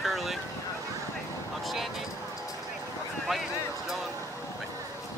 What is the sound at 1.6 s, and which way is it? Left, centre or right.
Speech, centre.